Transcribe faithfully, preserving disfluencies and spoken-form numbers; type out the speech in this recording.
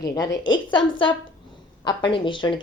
घेणार आहे. एक चमचा आपण हे मिश्रण.